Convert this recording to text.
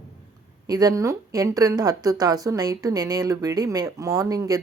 ಇದನ್ನು 8ರಿಂದ 10 ತಾಸು ನೈಟು ನೆನೆಯಲು ಬಿಡಿ. ಮಾರ್ನಿಂಗ್.